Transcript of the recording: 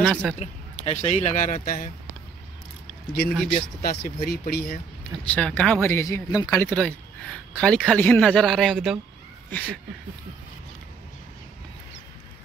ना सर, ऐसा ही लगा रहता है, जिंदगी व्यस्तता से भरी पड़ी है। अच्छा, कहाँ भरी है जी? एकदम खाली तो खाली खाली नजर आ रहे हैं एकदम।